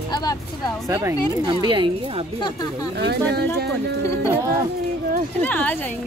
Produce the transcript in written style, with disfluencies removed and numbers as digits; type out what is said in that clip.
अब आप सब आओगे, सब आएंगे, हम भी आएंगे, आप भी आते रहिए। आ जाएंगे।